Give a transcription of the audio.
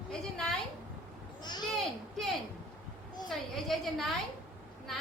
এই যে 9 10 10, সরি, এই যে 9।